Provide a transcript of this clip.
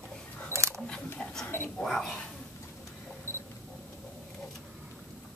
Wow.